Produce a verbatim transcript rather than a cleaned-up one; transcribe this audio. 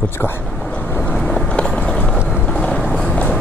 こっちか。